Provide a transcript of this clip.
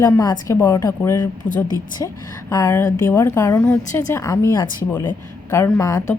মা আজকে বড় ঠাকুরের পুজো দিচ্ছে, আর দেওয়ার কারণ হচ্ছে যে আমি আছি বলে, কারণ মা তো।